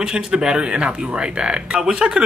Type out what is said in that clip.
Change the battery and I'll be right back. I wish I could have